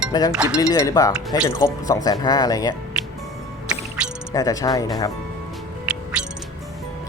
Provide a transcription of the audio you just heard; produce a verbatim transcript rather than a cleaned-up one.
น่าจะ gift เรื่อยๆหรือเปล่า ให้จนครบสองแสนห้าอะไรเงี้ย น่าจะใช่นะครับ